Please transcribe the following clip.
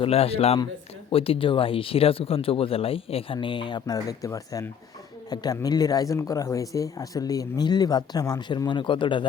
চলে আসলাম ঐতিহ্যবাহী সিরাজগঞ্জ উপজেলায়। এখানে আপনারা দেখতে পাচ্ছেন একটা মিল্লির আয়োজন করা হয়েছে। আসলে মিল্লি ভাতটা মানুষের মনে কতটা।